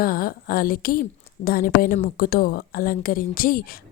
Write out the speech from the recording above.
అలికి దానిపైన ముగ్గుతో అలంకరించి.